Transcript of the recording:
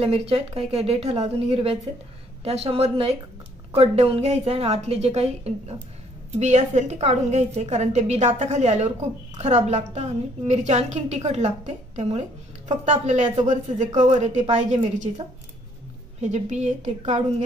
मिरच्या आहेत, काही काही देठाला अजून हिरव्याच आहेत, त्या अशा मधनं एक कट देऊन घ्यायचं आणि आतले जे काही बी असेल ते काढून घ्यायचे, कारण ते बी दाताखाली आल्यावर खूप खराब लागतं आणि मिरची आणखीन तिखट लागते. त्यामुळे फक्त आपल्याला याचं वरचं जे कवर आहे ते पाहिजे मिरचीचं. हे जे बी आहे ते काढून.